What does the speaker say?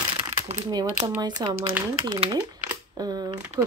ඉතින් මේවා තමයි සාමාන්‍යයෙන් තියෙන්නේ.